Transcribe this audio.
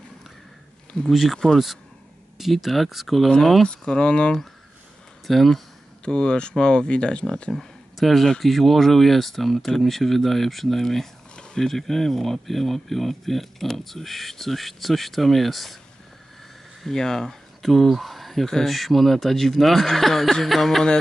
Guzik polski, tak, z koroną. Tak, z koroną. Ten. Tu już mało widać na tym. Też jakiś łożeł jest tam, tak mi się wydaje przynajmniej. Czekaj, czekaj, łapię, łapię, łapię. O, coś tam jest. Ja. Tu jakaś moneta dziwna. Dziwna, dziwna moneta.